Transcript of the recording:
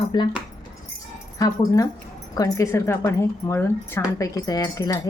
आपला हा पूर्ण कणकेसारखं आपण हे मळून छानपैकी तयार केलं आहे.